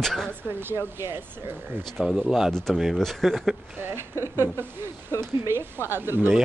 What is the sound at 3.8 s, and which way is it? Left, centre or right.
Speech, right.